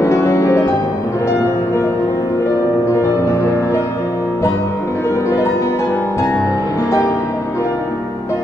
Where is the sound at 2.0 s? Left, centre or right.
Left.